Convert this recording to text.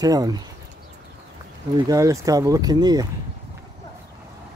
Town. Here we go, let's go have a look in there.